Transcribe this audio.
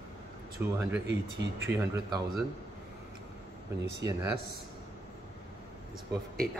280, 300,000. When you see an S, it's worth 8.